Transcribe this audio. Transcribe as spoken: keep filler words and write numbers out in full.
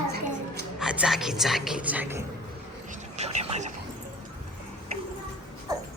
हा, जागी जागी जागी. माझा.